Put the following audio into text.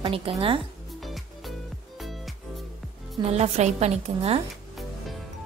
பண்ணிக்கோங்க. நல்லா ஃப்ரை பண்ணிக்கோங்க.